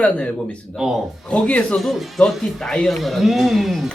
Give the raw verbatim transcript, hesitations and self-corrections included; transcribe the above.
라는 앨범이 있습니다. 어. 거기에서도 Dirty Diana라는 음.